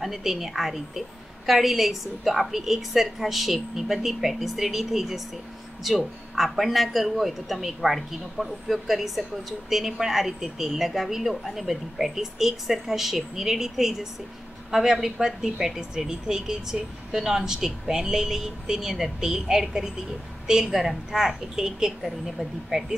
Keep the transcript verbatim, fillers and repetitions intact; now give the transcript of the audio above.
અને તેને આ રીતે કાઢી લઈશું, તો આપણી એક સરખા શેપની બધી પેટીસ રેડી થઈ જશે. જો આ પણ ના કરવું હોય તો તમે એક વાડકીનો પણ ઉપયોગ કરી શકો છો. તેને પણ આ રીતે તેલ લગાવી લો અને બધી પેટીસ એક સરખા શેપની રેડી થઈ જશે. હવે આપણી બધી પેટીસ રેડી થઈ ગઈ છે, તો નોનસ્ટિક પેન લઈ લઈએ, તેની અંદર તેલ એડ કરી દઈએ. તેલ ગરમ થાય એટલે એક એક કરીને બધી પેટીસ.